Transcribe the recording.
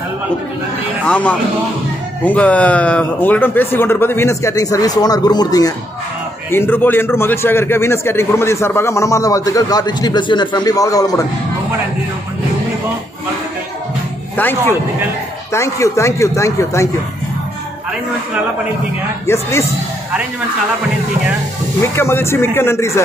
ஆமாம், உங்களிடம் பேசிக் கொண்டிருப்பது Venus catering service owner குருமூர்த்திங்க. இன்று போல் என்றும் மகிழ்ச்சியாக இருக்க வீனஸ் கேட்டரிங் குடும்பத்தின் சார்பாக மனமார்ந்த வாழ்த்துக்கள். God richly bless you and family. வாழ்க வளமுடன். ரொம்ப நன்றி, ரொம்ப நன்றி. உங்களுக்கும் வாழ்த்துக்கள். Thank you, thank you, thank you, thank you, thank you. Arrangements நல்லா பண்ணியிருக்கீங்க. Yes please. Arrangements நல்லா பண்ணியிருக்கீங்க. மிக்க மகிழ்ச்சி, மிக்க நன்றி சார்.